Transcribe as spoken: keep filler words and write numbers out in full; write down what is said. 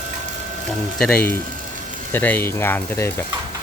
มันจะได้ จะได้งานจะได้แบบ